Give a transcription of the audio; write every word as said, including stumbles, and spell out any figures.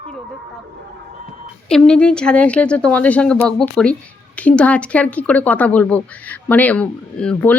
এমনি দিন ছাদে আসলে তো তোমাদের সঙ্গে বকবক করি, কিন্তু আজকে আর কি করে কথা বলবো, মানে বল।